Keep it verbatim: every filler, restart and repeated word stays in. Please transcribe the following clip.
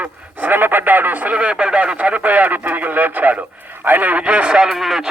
శ్రమపడ్డాడు, సిలువేయబడ్డాడు, చనిపోయాడు, తిరిగి లేచాడు. ఆయన విజయశాలిని.